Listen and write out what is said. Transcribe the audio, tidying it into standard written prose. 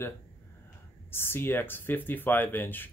CX 55-inch.